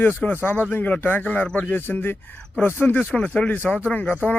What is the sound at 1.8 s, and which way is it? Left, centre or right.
Speech, left.